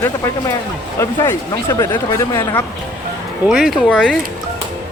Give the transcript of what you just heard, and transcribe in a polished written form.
ได้สไปเดอร์แมนเอ้ยไม่ใช่ น้องเชเบตได้สไปเดอร์แมนนะครับ อุ้ยสวย